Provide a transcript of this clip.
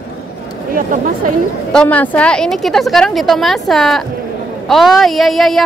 Iya, Tomasa ini. Tomasa, ini kita sekarang di Tomasa. Oh iya.